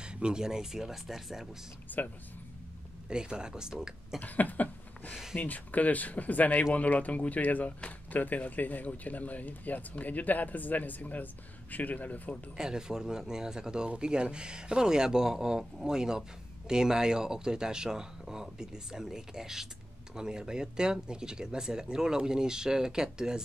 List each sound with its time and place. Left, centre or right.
0.0 s speech: centre
1.9 s speech: left
3.1 s speech: centre
4.2 s a sound: left
5.3 s speech: left
12.5 s speech: centre